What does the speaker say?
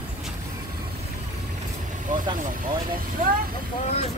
ก็สั่งหลงก้อยเลย